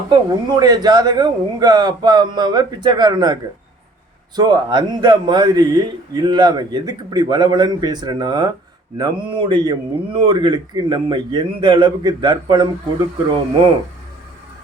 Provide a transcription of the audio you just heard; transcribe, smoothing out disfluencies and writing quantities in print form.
அப்போ உன்னுடைய ஜாதகம் உங்கள் அப்பா அம்மாவை பிச்சைக்காரனாக்கு. ஸோ அந்த மாதிரி இல்லாமல் எதுக்கு இப்படி வளவளன்னு பேசுகிறேன்னா, நம்முடைய முன்னோர்களுக்கு நம்ம எந்த அளவுக்கு தர்ப்பணம் கொடுக்குறோமோ.